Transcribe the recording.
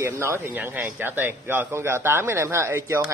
Em nói thì nhận hàng trả tiền. Rồi con G8 anh em ha, Echo.